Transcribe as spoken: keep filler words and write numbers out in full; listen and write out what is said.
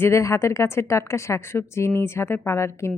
নিজেদের হাতের কাছে টাটকা শাকসবজি নিজ হাতে পাড়ার কিন্তু।